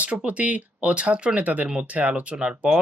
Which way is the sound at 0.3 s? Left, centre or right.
Right.